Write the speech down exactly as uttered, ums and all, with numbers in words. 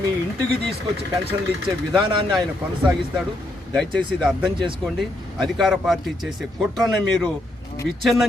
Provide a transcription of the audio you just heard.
మీ ఇంటికి తీసుకొచ్చి పెన్షన్లు ఇచ్చే విధానాన్ని ఆయన కొనసాగిస్తాడు. దయచేసి ఇది అర్థం చేసుకోండి. అధికార పార్టీ చేసే కుట్రను మీరు విచ్ఛిన్నం.